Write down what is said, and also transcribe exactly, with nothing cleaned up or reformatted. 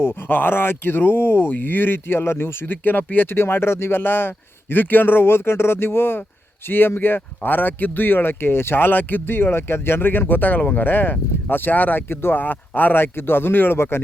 ಹಾರ ಹಾಕಿದ್ರು, ಈ ರೀತಿ ಎಲ್ಲ ನ್ಯೂಸ್. ಇದಕ್ಕೇನೋ P H D ಮಾಡಿರೋದು ನೀವೆಲ್ಲ? ಇದಕ್ಕೇನಾರ ಓದ್ಕೊಂಡಿರೋದು ನೀವು? ಸಿ ಎಮ್ಗೆ ಹಾರ ಹಾಕಿದ್ದು ಹೇಳೋಕ್ಕೆ, ಶಾಲು ಹಾಕಿದ್ದು ಹೇಳೋಕ್ಕೆ, ಅದು ಜನರಿಗೇನು ಗೊತ್ತಾಗಲ್ಲ ಹಂಗಾರೆ? ಆ ಶಾರು ಹಾಕಿದ್ದು, ಆ ಹಾರ ಹಾಕಿದ್ದು ಅದನ್ನು ಹೇಳ್ಬೇಕಾ?